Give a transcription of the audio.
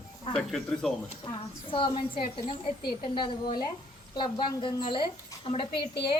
Secretary Soman. Soman ചേട്ടനും എത്തിയിട്ടുണ്ട്. അതുപോലെ ക്ലബ് അംഗങ്ങള്, നമ്മുടെ PTA.